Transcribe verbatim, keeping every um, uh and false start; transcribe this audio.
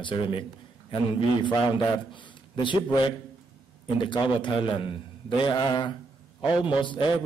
Ceramic, and we found that the shipwreck in the Gulf of Thailand, they are almost every.